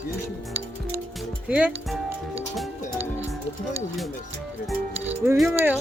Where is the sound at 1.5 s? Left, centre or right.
Centre.